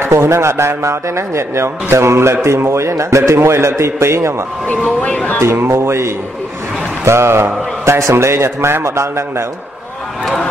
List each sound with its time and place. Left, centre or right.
0.0 s speech: right
3.4 s speech: right
5.0 s speech: left
5.4 s speech: right